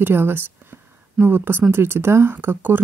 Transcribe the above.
Терялась. Ну вот, посмотрите, да, как корни.